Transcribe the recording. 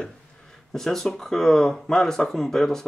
În sensul că, mai ales acum în perioada asta.